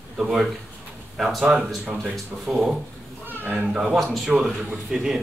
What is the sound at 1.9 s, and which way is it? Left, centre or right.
Speech, centre.